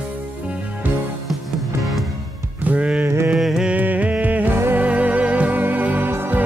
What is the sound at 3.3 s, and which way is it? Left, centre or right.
Music, centre.